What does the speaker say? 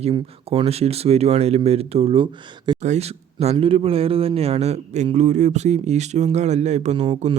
Corner Shields വരുവാണേലും വരത്തുള്ളൂ. Guys, നല്ലൊരു player തന്നെയാണ്. ബംഗളൂരു FC east ബംഗാളെല്ലാം ഇപ്പോൾ നോക്കുന്നു.